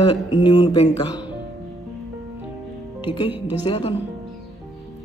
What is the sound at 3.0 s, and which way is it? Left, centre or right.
Speech, centre.